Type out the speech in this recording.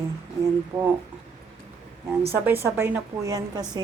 Ayan po. Yan, sabay-sabay na po yan kasi.